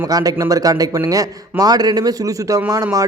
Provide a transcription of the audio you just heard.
Contact number contact பண்ணுங்கள். மாடு ரெண்டுமே சுழி சுத்தமான மாடு.